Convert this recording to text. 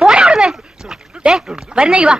പോടാ അവിടുന്ന്. ദേ, വരുന്നേ വാ.